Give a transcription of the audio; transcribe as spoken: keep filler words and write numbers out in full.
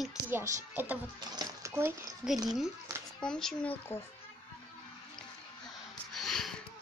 Макияж. Это вот такой грим с помощью мелков.